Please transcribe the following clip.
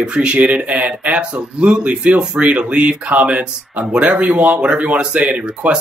Appreciated, and absolutely feel free to leave comments on whatever you want to say, any requests.